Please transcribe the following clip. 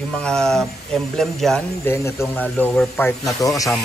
Yung mga emblem dyan, then itong lower part na to kasama.